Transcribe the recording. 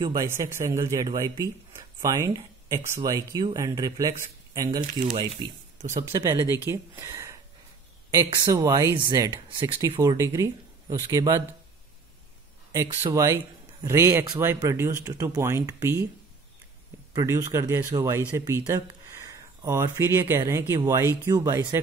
Bisects angle ZYP, find XYQ and reflects angle QYP। तो सबसे पहले देखिए XYZ 64 degree, उसके बाद XY ray XY produced to point P, produce कर दिया इसको Y से P तक, और फिर ये कह रहे हैं कि YQ bisects।